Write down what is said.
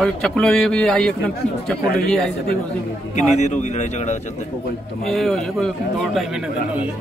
चक्कू लेइयै B I, इकदम चक्कू लेइयै आई सिद्धी उसी। किन्नी देर हो गई लड़ाई झगड़ा चलदे? एह् होई गे कोई 2-2.5 म्हीने दिन होई गे।